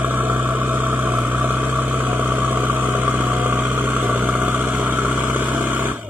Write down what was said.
(no speech)